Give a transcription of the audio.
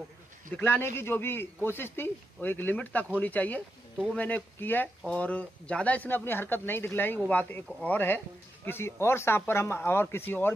दिखलाने की जो भी कोशिश थी वो एक लिमिट तक होनी चाहिए, तो वो मैंने की है। और ज़्यादा इसने अपनी हरकत नहीं दिखलाई, वो बात एक और है। किसी और सांप पर हम और किसी और।